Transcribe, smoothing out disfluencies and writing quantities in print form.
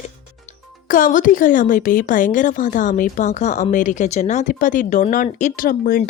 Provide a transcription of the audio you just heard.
ஹவுதிகள் அமைப்பை பயங்கரவாத அமைப்பாக அமெரிக்க ஜனாதிபதி டொனால்ட் ட்ரம்ப் மீண்டும்.